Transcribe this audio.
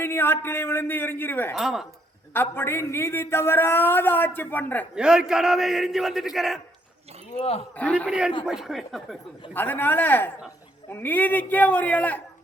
நீ ஆற்றிலே விழுந்து எரிஞ்சிருவ. ஆமா. அப்படி நீதி தவறாத ஆட்சி பண்ற. ஏற்கனவே எரிஞ்சு வந்துட்டு இருக்கிறேன். திருப்பி எரிஞ்சு போயிட்டு. அதனால உன் நீதிக்கே ஒரு இலை.